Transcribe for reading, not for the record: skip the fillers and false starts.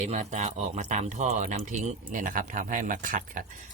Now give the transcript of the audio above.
มาตาออกมาตามท่อน้ำทิ้งเนี่ยนะครับทำให้มาขัดกับ